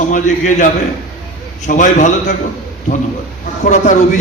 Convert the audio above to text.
সমাজ এগিয়ে যাবে। সবাই ভালো থাকুন, ধন্যবাদ। সাক্ষরতার অভিযান।